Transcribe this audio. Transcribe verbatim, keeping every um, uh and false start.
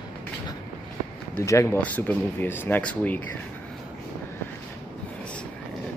The Dragon Ball Super movie is next week.